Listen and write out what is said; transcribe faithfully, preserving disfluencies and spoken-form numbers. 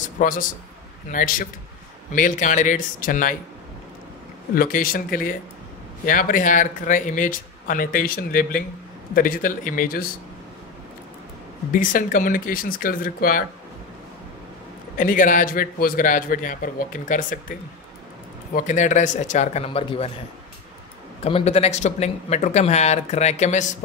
Process, night shift, male candidates, Chennai location के लिए। यहाँ पर हायर कर रहे हैं image annotation, labeling the digital images, decent communication skills required, any graduate, post graduate यहाँ पर वॉक इन कर सकते हैं। Walk in address, H R का नंबर गिवन है। Coming to the next opening, Metrochem hire कर रहे हैं केमिस्ट।